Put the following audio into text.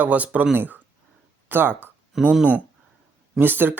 Вас про них. Так, ну-ну. Містер.